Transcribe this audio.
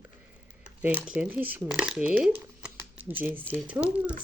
Renklerin hiçbir şeyin cinsiyeti olmaz.